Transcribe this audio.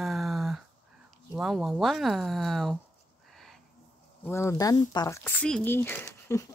Wow, wow, wow. Well done, Paraksigi.